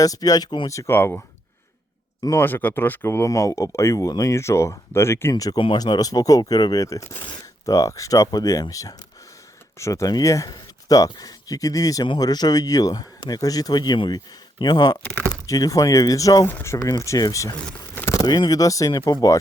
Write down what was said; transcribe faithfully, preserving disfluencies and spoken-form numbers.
С п'ять, кому цікаво. Ножика трошки вломав об айву, ну нічого, навіть кінчиком можна розпаковки робити. Так, ще подивимося, що там є. Так, тільки дивіться, могоричове діло. Не кажіть Вадімові. В нього телефон я віджав, щоб він вчився. То він відос цей не побачить.